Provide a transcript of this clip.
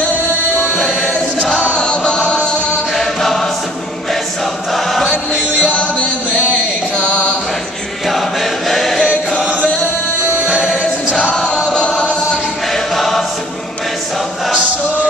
When you.